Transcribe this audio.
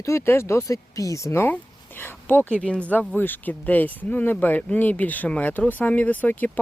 Квітує теж досить пізно. Поки він заввишки десь, ну, не більше метру, самі високі.